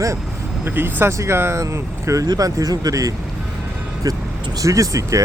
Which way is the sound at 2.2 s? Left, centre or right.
Right.